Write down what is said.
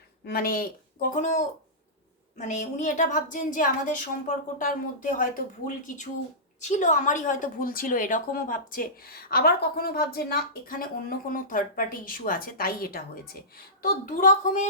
মানে কখনো মানে উনি এটা ভাবছেন যে আমাদের সম্পর্কটার মধ্যে হয়তো ভুল কিছু ছিল, আমারই হয়তো ভুল ছিল, এরকমও ভাবছে। আবার কখনো ভাবছে না, এখানে অন্য কোনো third party issue আছে, তাই এটা হয়েছে। তো দু রকমের।